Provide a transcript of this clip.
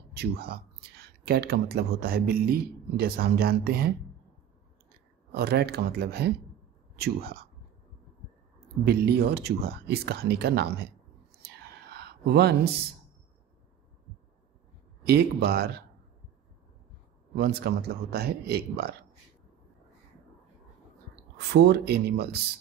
चूहा। कैट का मतलब होता है बिल्ली, जैसा हम जानते हैं, और रैट का मतलब है चूहा। बिल्ली और चूहा इस कहानी का नाम है। वंस, एक बार, वंस का मतलब होता है एक बार। Four animals.